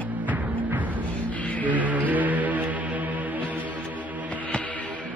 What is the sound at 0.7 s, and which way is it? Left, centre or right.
Music, right.